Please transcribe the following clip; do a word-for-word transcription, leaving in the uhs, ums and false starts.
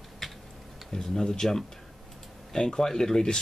Here's another jump. And quite literally, this